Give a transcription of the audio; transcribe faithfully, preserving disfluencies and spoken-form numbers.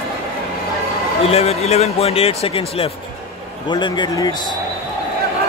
Eleven eleven point eight seconds left. Golden Gate leads.